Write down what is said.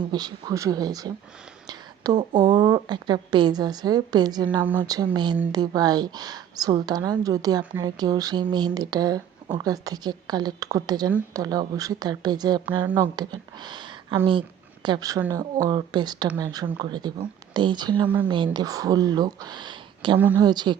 বেশি খুশি হয়েছে। তো ওর একটা পেজ আছে, পেজের নাম হচ্ছে মেহেন্দি বাই সুলতানা। যদি আপনারা কেউ সেই মেহেন্দিটা ওর কাছ থেকে কালেক্ট করতে চান তাহলে অবশ্যই তার পেজে আপনারা নক দেবেন। আমি ক্যাপশনে ওর পেজটা মেনশন করে দেব। তো এই ছিল আমার মেহেন্দি ফুল লুক। কেমন হয়েছে?